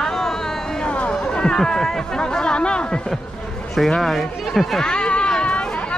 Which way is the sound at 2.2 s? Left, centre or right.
Centre.